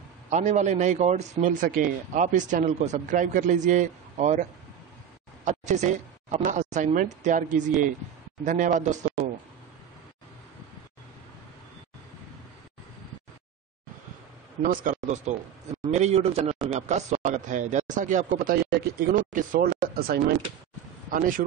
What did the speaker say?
आने वाले नए कोड्स मिल सकें। आप इस चैनल को सब्सक्राइब कर लीजिए और अच्छे से अपना असाइनमेंट तैयार कीजिए। धन्यवाद दोस्तों। नमस्कार दोस्तों, मेरे YouTube channel में आपका स्वागत है। जैसा कि आपको पता ही है कि इग्नू के सोल्ड असाइनमेंट आने शुरू।